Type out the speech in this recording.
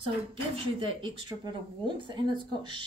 So it gives you that extra bit of warmth, and it's got